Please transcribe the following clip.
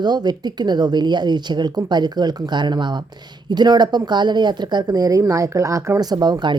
വെട്ടിക്കുന്നതോ വലിയ വീഴ്ചകൾക്കും പരിക്കുകൾക്കും കാരണമാവാം. ഇതിനോടൊപ്പം കാൽനട യാത്രക്കാർക്ക് നേരെയും നായ്ക്കൾ ആക്രമണ സ്വഭാവം കാണിക്കും.